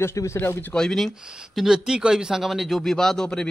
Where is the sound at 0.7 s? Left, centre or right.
Centre.